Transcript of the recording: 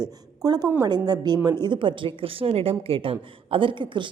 குழப்பம் அடைந்த பீமன் இது பற்றி கிருஷ்ணரிடம் கேட்டான். அதற்கு